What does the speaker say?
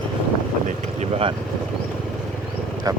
สนิทที่บ้าน ครับ